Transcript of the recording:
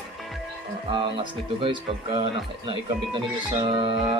Ang angas nito guys, pagka naikabit na ninyo sa